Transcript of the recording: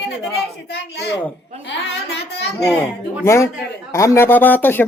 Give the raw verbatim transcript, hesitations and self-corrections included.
मग आमना बाबा आता.